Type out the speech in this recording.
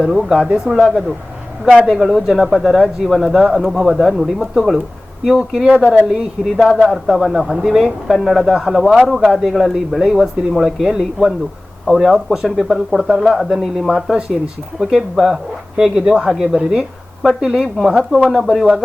ಗಾದೆ ಸುಳ್ಳಾಗದು. ಗಾದೆಗಳು ಜನಪದರ ಜೀವನದ ಅನುಭವದ ನುಡಿಮುತ್ತುಗಳು. ಇವು ಕಿರಿಯದರಲ್ಲಿ ಹಿರಿದಾದ ಅರ್ಥವನ್ನು ಹೊಂದಿವೆ. ಕನ್ನಡದ ಹಲವಾರು ಗಾದೆಗಳಲ್ಲಿ ಬೆಳೆಯುವ ಸಿರಿಮೊಳಕೆಯಲ್ಲಿ ಒಂದು. ಅವ್ರು ಯಾವ್ದು ಕ್ವಶನ್ ಪೇಪರಲ್ಲಿ ಕೊಡ್ತಾರಲ್ಲ, ಅದನ್ನು ಇಲ್ಲಿ ಮಾತ್ರ ಸೇರಿಸಿ. ಓಕೆ, ಹೇಗಿದೆಯೋ ಹಾಗೆ ಬರೀರಿ. ಬಟ್ ಇಲ್ಲಿ ಮಹತ್ವವನ್ನು ಬರೆಯುವಾಗ.